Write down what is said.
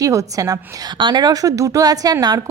হচ্ছে না। আনারসও দুটো আছে আর নারকোল।